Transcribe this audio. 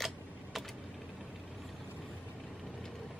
(no speech)